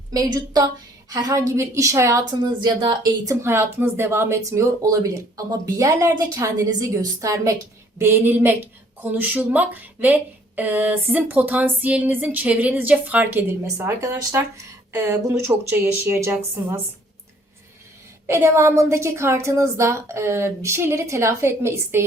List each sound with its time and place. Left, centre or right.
0.1 s a woman's voice: right
1.1 s a woman's voice: right
1.4 s speech: right
2.3 s speech: right
3.4 s speech: right
7.9 s speech: right
13.7 s speech: right
18.3 s speech: right